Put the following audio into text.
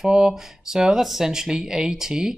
4, so that's essentially 80.